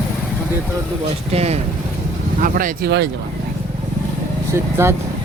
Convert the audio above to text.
દેત્રોજનું bus stand. આપણે અહીંથી વળી જવાનું સીધા જ.